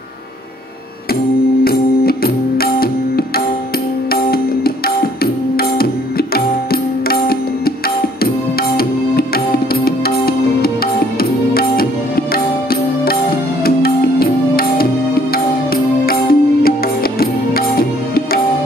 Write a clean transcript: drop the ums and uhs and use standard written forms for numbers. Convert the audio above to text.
(no speech)